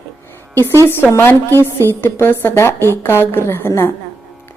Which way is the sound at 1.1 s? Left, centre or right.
Left.